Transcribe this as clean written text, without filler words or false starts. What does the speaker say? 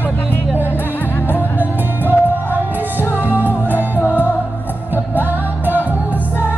Nalimutan ko ang itsura ko kapag kausap.